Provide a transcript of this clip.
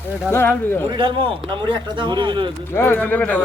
মুড়ি ঢালমো না মুড়ি একটা দাও।